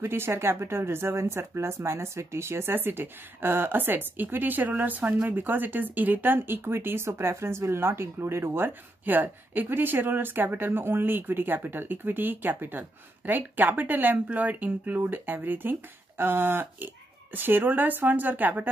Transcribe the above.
Equity share capital, reserve and surplus minus fictitious assets. Equity shareholders fund में because it is return equity, so preference will not included over here. Equity shareholders capital में only equity capital, equity capital, right? Capital employed include everything. Shareholders funds और capital.